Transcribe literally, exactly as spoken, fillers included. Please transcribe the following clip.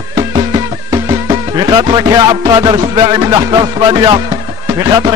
في خاطرك يا عبد القادر السباعي من حتى اسبانيا، في خاطرك.